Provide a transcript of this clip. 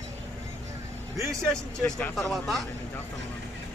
Registration చేసుకున్న తర్వాత.